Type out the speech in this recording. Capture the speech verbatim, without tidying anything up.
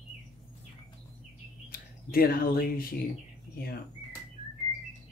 Did I lose you? Yeah.